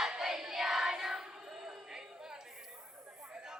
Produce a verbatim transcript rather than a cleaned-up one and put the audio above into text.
കല്യാണം.